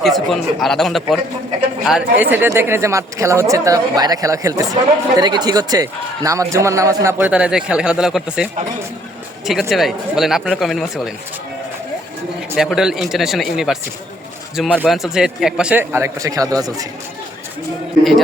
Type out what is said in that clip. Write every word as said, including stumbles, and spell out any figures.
কিছুক্ষণ আর আধা ঘন্টা পর। আর এই সাইডে দেখেন যে মাঠ খেলা হচ্ছে, তারা বাইরে খেলা খেলতেছে। এটা কি ঠিক হচ্ছে? নামাজ জুমার নামাজ না পড়ে তারা যে খেলা খেলাধুলা করতেছে, ঠিক হচ্ছে ভাই? বলেন, আপনারা কমেন্ট বক্সে বলেন। Daffodil international university, জুম্মার বয়ান চলছে এক পাশে, আর এক পাশে খেলাধুলা চলছে। এটা।